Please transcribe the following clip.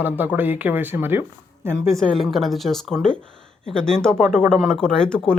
వారంతా కూడా ఈకేవైసీ మరియు ఎన్పిసిఐ లింక్ అనేది చేసుకోండి. ఇక దీంతో పాటు కూడా మనకు రైతు కూలీ.